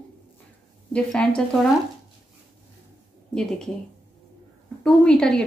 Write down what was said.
Different है थोड़ा। ये देखिए 2 मीटर ये।